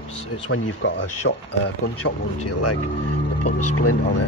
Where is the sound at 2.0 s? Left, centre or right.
Left.